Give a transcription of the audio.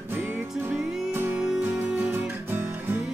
Need to be.